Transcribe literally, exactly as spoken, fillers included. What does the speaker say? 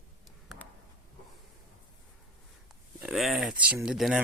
Evet, şimdi deneme.